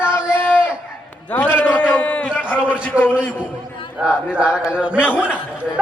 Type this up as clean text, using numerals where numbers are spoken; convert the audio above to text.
तुझ्या डोक्यावर, तुझ्या घरावरची कौलं ऐकू. हा, मी दाराखाली. मी हो ना.